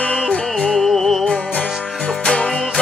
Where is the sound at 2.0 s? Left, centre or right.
Left.